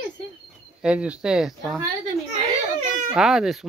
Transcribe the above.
Sí. Es de ustedes, ¿no? Ajá, es de mi marido. Ah, de su